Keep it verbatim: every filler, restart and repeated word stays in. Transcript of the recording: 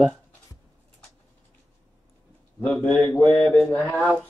The big web in the house.